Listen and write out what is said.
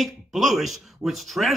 Bluish, which translates